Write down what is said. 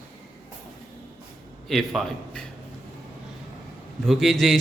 A5। ঢুকেই যে